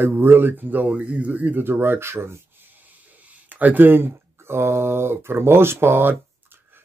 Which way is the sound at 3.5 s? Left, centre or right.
Right.